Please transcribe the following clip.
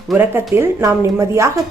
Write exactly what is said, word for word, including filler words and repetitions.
உறக்கத்தில் நாம் நிம்மதியாக.